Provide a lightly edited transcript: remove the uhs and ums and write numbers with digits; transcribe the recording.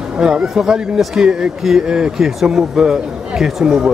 نعم، وفي الغالب الناس كيهتموا.